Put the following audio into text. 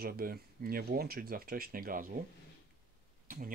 Żeby nie włączyć za wcześnie gazu.